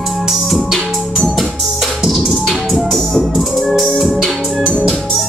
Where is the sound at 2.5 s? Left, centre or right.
Centre.